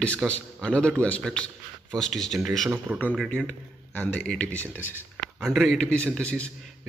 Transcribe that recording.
Discuss another two aspects. First is generation of proton gradient and the ATP synthesis. Under ATP synthesis,